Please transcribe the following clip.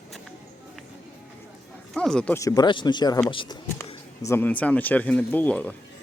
А зато в чебуречну черга, бачите. За млинцями черги не було, але.